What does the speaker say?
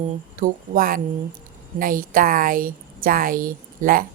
ทุกวัน ในกาย ใจ และ